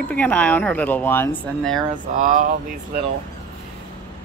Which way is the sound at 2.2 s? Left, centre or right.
Right.